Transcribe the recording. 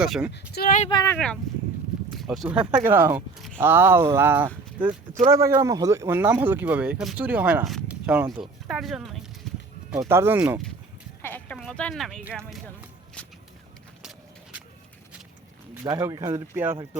আসেন। চুরাইপাড়া গ্রাম। ও, চোরাইপাড়া গ্রাম। আল্লাহ, তো চোরাইপাড়া গ্রাম হলো, নাম হলো কিভাবে? এখানে চুরি হয় না সাধারণত। তার জন্যই। ও, তার জন্য। হ্যাঁ, একটা মজার নাম এই গ্রামের জন্য। যাই হোক, এখানে যদি পেয়ারা থাকতো।